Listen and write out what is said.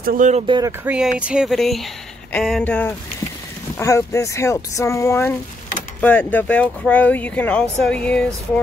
A little bit of creativity, and I hope this helps someone. But the Velcro you can also use for